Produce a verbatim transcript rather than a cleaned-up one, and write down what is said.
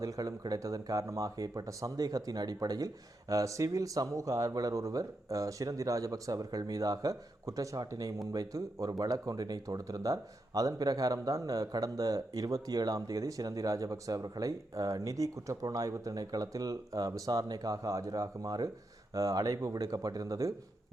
பதில்களும் கிடைத்ததன் காரணமாக ஏற்பட்ட சந்தேகத்தின் அடிப்படையில் அஹ், சிவில் சமூக ஆர்வலர் ஒருவர் அஹ், ஷிரந்தி ராஜபக்ச அவர்கள் மீதாக குற்றச்சாட்டினை முன்வைத்து ஒரு வழக்கொன்றினை தொடுத்திருந்தார். அதன் பிரகாரம்தான் அஹ், கடந்த இருபத்தி ஏழாம் தேதி ஷிரந்தி ராஜபக்ச அவர்களை அஹ், நிதி குற்றப்புலனாய்வு திணைக்களத்தில் அஹ், விசாரணைக்காக ஆஜராகுமாறு அஹ், அழைப்பு விடுக்கப்பட்டிருந்தது.